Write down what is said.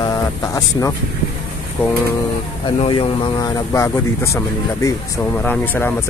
Taas, no, kung ano yung mga nagbago dito sa Manila Bay. So maraming salamat.